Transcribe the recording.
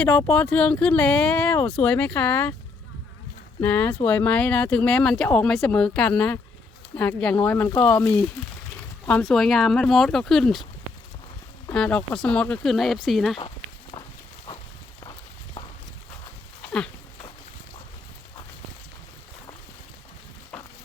ดอกปอเทืองขึ้นแล้ว สวยไหมคะ นะ สวยไหมนะ ถึงแม้มันจะออกไม่เสมอกันนะ อย่างน้อยมันก็มี ความสวยงามมดก็ขึ้น ดอกคอสมอสก็ขึ้นนะ FC นะ อ่ะ